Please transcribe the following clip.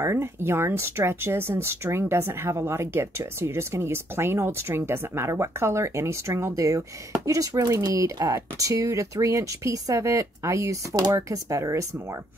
Yarn stretches and string doesn't have a lot of give to it. So you're just going to use plain old string. Doesn't matter what color, any string will do. You just really need a 2 to 3 inch piece of it. I use 4 because better is more.